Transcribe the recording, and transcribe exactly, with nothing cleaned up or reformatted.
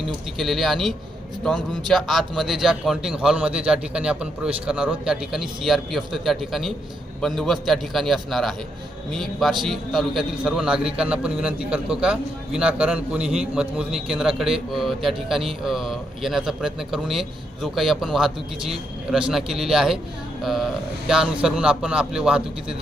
नियुक्ती केलेली आहे आणि स्ट्रॉंग रूमच्या आतमध्ये ज्या काउंटिंग हॉलमध्ये ज्या ठिकाणी आपण प्रवेश करणार आहोत, त्या ठिकाणी C R P एफचं त्या ठिकाणी बंदोबस्त त्या ठिकाणी असणार आहे. मी बार्शी तालुक्यातील सर्व नागरिकांना पण विनंती करतो का विनाकारण कोणीही मतमोजणी केंद्राकडे अ, त्या ठिकाणी अ, येण्याचा प्रयत्न करू नये. जो काही आपण वाहतुकीची रचना केलेली आहे, अ, त्या अनुसरून आपण आपले वाहतुकीचे.